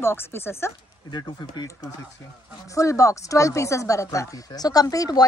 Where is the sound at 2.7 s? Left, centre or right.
Left.